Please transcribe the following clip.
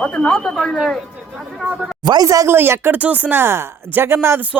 వైజాగ్లో ఎక్కడ చూసినా జగన్నాథ.